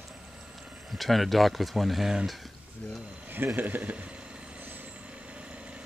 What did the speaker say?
I'm trying to dock with one hand. Yeah.